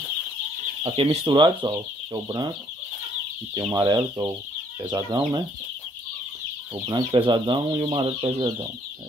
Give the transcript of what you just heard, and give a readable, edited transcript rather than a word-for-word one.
Aqui é misturado, pessoal, que é o branco e tem o amarelo, que é o pesadão, né? O branco pesadão e o amarelo pesadão.